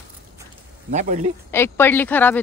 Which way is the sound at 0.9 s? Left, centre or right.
Centre.